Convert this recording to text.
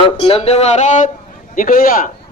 नामदेव महाराज, इकडे या.